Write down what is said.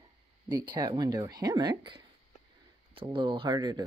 The Catwindow hammock. It's a little harder to